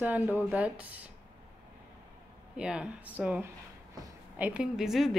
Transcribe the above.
And all that. Yeah, so I think this is the